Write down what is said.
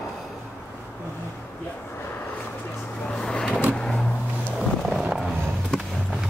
Yep. Yes, it was.